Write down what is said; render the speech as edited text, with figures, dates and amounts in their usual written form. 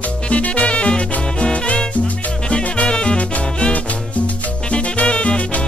(no speech)